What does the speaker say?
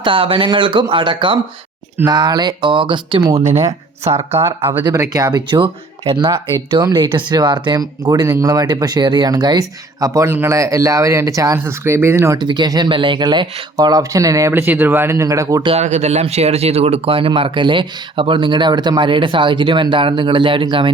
സ്ഥാപനങ്ങൾക്കും അടക്കം നാളെ ഓഗസ്റ്റ് 3-ന് സർക്കാർ അവധി പ്രഖ്യാപിച്ചു എന്ന ഏറ്റവും ലേറ്റസ്റ്റ് വാർത്തയും കൂടി നിങ്ങളുമായിട്ട് ഇപ്പോൾ ഷെയർ ചെയ്യാണ് ഗൈസ്. അപ്പോൾ നിങ്ങൾ എല്ലാവരും എന്റെ ചാനൽ സബ്സ്ക്രൈബ് ചെയ്ത് നോട്ടിഫിക്കേഷൻ ബെല്ലൈക്കണിലെ all option enable ചെയ്തിടുവാനും നിങ്ങളുടെ കൂട്ടുകാർക്ക് ഇതെല്ലാം ഷെയർ ചെയ്ത് കൊടുക്കുവാനും മറക്കല്ലേ. അപ്പോൾ നിങ്ങളുടെ അവിടുത്തെ മഴയുടെ സാഹചര്യം എന്താണെന്ന് നിങ്ങളെല്ലാവരും കമൻറ്റ്.